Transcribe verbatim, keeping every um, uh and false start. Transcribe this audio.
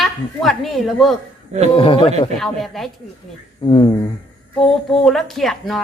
งวดนี้ละเวิกโอ้ยไปเอาแบบไหนถือนี่ อืม ปูปูแล้วเขียดเนาะ